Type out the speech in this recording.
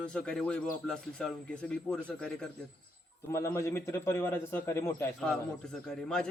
सहकार्य, वैभव आपला असेल साळुंके, सगळी पोरं सहकार्य करतात. तुम्हाला म्हणजे मित्र परिवाराचं सहकार्य मोठं आहे. हा, मोठं सहकार्य माझ्या.